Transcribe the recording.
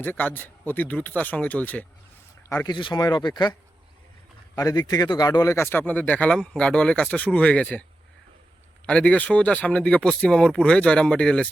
যে কাজ অতি দ্রুততার সঙ্গে চলছে, আর কিছু সময়ের অপেক্ষা। আর এদিক থেকে তো গার্ডওয়ালের কাজটা আপনাদের দেখালাম, গার্ডওয়ালের কাজটা শুরু হয়ে গেছে। আর এদিকে সোজা সামনের দিকে পশ্চিম অমরপুর হয়ে জয়রামবাটি রেল।